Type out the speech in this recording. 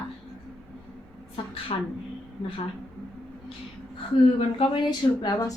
สักคันนะคะ คือมันก็ไม่ได้ชึบแล้วว่า